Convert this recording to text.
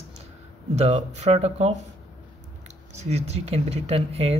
The product of 63 can be written as